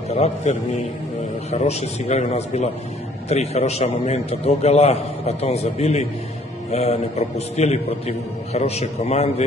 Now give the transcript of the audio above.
Характер, мы хорошо сыграли, у нас было три хороших момента до гола, потом забили, не пропустили против хорошей команды.